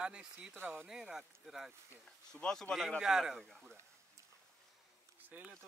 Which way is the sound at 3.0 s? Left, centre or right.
Centre.